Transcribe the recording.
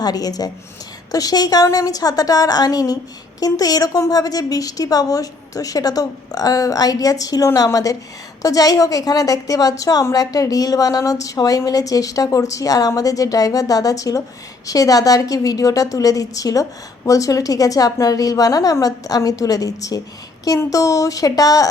হারিয়ে যায়। তো সেই কারণে আমি ছাতাটা আর আনিনি। কিন্তু এরকমভাবে যে বৃষ্টি পাবো তো সেটা তো আইডিয়া ছিল না আমাদের। তো যাই হোক, এখানে দেখতে পাচ্ছ আমরা একটা রিল বানানোর সবাই মিলে চেষ্টা করছি। আর আমাদের যে ড্রাইভার দাদা ছিল, সে দাদা আর কি ভিডিওটা তুলে দিচ্ছিল, বলছিল ঠিক আছে আপনারা রিল বানান, আমি তুলে দিচ্ছি। কিন্তু সেটা।